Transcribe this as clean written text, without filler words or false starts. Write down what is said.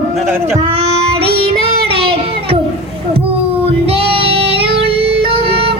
പാടി നടക്കും പൂന്തേനുണ്ണും.